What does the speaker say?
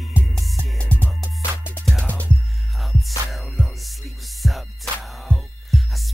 In the skin, motherfucker, dog. Uptown on the sleep, what's up, dog? I